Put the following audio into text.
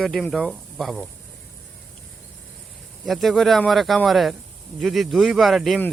ডিমটাও পাবো। এতে করে আমার খামারের যদি দুইবার ডিম।